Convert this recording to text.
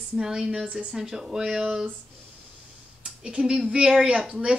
Smelling those essential oils. It can be very uplifting.